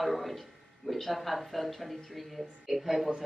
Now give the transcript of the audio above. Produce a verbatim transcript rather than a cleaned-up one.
Thyroid, which I've had for twenty-three years. Hypothyroidism.